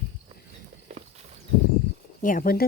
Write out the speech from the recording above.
เนี่ยเพิ่น